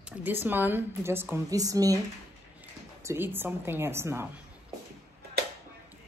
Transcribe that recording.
This man just convinced me to eat something else now.